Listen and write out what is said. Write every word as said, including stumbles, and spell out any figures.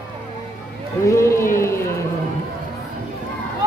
Three.